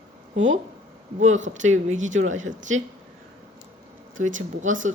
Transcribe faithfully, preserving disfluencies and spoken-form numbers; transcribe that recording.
어? 뭐야, 갑자기 왜 기절하셨지? 도대체 뭐가 써?